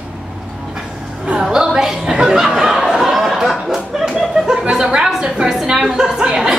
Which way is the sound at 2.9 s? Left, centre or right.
Centre.